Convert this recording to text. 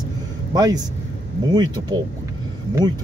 Mas muito pouco, muito.